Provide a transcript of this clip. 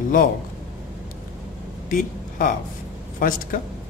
Log T half first का।